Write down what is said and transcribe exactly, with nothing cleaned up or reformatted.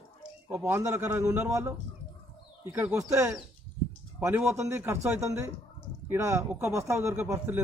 పాపం ఆందోళనకరంగా ఉన్నారు వాళ్ళు. ఇక్కడికి వస్తే పని పోతుంది, ఖర్చు అవుతుంది. ఇక్కడ ఒక్క బస్తా దొరికే పరిస్థితి లేదు.